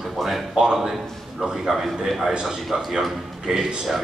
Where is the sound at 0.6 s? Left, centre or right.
Centre.